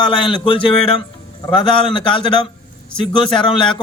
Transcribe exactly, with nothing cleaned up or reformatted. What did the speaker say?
దేవాలయాలను కూల్చివేయడం, రథాలను కాల్చడం, సిగ్గు శరం లేకుండా.